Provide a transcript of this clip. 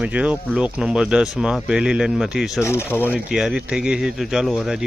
જો block number 10માં પહેલી લાઇનમાંથી શરૂ થવાની તૈયારી થઈ ગઈ છે. તો ચાલો હરાજી.